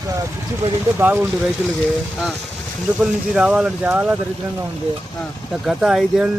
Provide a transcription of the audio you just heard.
Bridge పడి ఉంటే బాగుండు రైతులకి. సుండుపల్లి నుంచి రావాలంటే చాలా దరిద్రంగా ఉంది. గత 5 ఏళ్ళ.